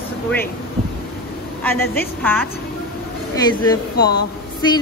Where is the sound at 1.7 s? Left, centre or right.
Left.